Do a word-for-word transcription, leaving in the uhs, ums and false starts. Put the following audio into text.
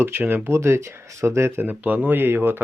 Чи не буде, садити не планує його.